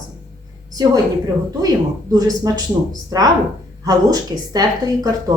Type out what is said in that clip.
Сьогодні приготуємо дуже смачну страву галушки з тертої картоплі.